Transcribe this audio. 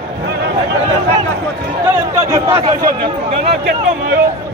Nou pase Jovenel nan langèt manman yo.